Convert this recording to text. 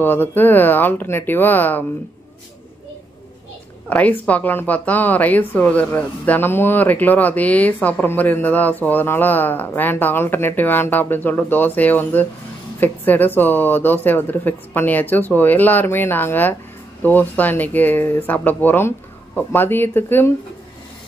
அதுக்கு ஆல்டர்னேட்டிவாக ரைஸ் பார்க்கலான்னு பார்த்தா ரைஸ் தினமும் ரெகுலராக அதே சாப்பிட்ற மாதிரி இருந்ததா. ஸோ அதனால் வேண்டாம், ஆல்டர்னேட்டிவ் வேண்டாம் அப்படின்னு சொல்லிட்டு தோசையை வந்து ஃபிக்ஸடு. ஸோ தோசையை வந்துட்டு ஃபிக்ஸ் பண்ணியாச்சு. ஸோ எல்லாருமே நாங்கள் தோசை தான் இன்றைக்கி சாப்பிட போகிறோம். மதியத்துக்கு.